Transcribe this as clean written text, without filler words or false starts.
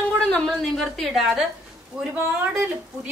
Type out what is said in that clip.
കൂടെ നമ്മൾ നിവർത്തിയിടാതെ ഒരുപാട് പുതിയ.